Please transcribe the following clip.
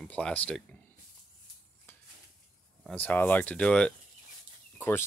Plastic. That's how I like to do it. Of course,